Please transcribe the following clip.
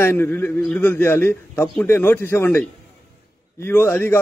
ఆయన విడుదల చేయాలి. తప్పుంటే నోటీస్ ఇవ్వండి. ఈ రోజు అది.